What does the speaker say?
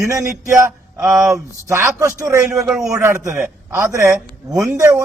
ದಿನನಿತ್ಯ ಸಾಕಷ್ಟು ರೈಲ್ವೆಗಳು ಓಡಾಡ್ತದೆ. ಆದ್ರೆ ಒಂದೇ.